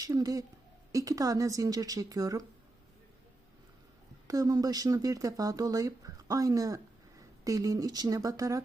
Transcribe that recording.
Şimdi iki tane zincir çekiyorum. Tığımın başını bir defa dolayıp aynı deliğin içine batarak.